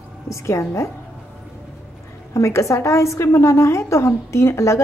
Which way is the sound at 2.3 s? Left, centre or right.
Left.